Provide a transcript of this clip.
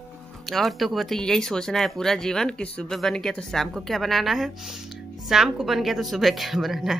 और तो बताइए, यही सोचना है पूरा जीवन कि सुबह बन गया तो शाम को क्या बनाना है, शाम को बन गया तो सुबह क्या बनाना है।